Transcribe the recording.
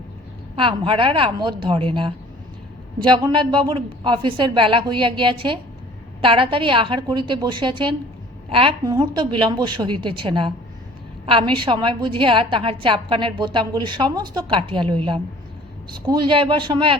আমার আর আমোদ ধরে না। জগন্নাথবাবুর অফিসের বেলা হইয়া গিয়াছে, তাড়াতাড়ি আহার করিতে বসিয়াছেন, এক মুহূর্ত বিলম্ব সহিতেছে না। আমি সময় বুঝিয়া তাহার চাপকানের বোতামগুলি সমস্ত কাটিয়া লইলাম। স্কুল যাইবার সময়।